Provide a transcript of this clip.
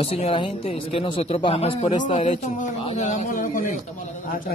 Señora agente, es que nosotros bajamos por esta derecha. Estamos hablando con él.